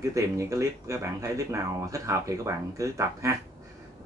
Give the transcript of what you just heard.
Cứ tìm những cái clip, các bạn thấy clip nào thích hợp thì các bạn cứ tập ha.